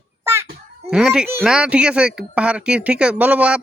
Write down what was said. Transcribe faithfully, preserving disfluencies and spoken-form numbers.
হুম, ঠিক না, ঠিক আছে। পাহাড় কি ঠিক আছে, বলো।